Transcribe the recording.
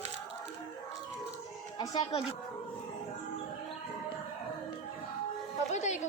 Asa ko di Papunta.